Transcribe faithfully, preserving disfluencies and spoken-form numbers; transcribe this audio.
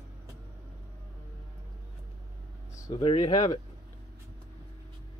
So there you have it.